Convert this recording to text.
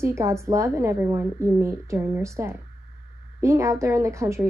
See God's love in everyone you meet during your stay. Being out there in the country